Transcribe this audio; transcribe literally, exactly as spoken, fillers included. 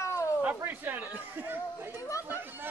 I appreciate it.